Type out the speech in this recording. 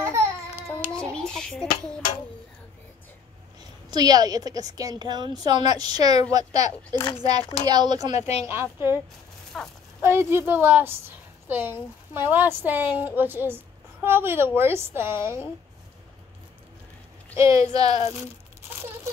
Don't let it touch the table. I love it. So yeah, it's like a skin tone. So I'm not sure what that is exactly. I'll look on the thing after I do the last thing. My last thing, which is probably the worst thing, is